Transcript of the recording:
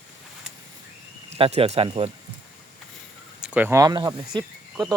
ตัดเชือกสั้นโพด กล้วยหอมนะครับนี่ 10 กว่าต้น